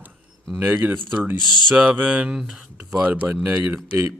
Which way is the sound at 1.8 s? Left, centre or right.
Right.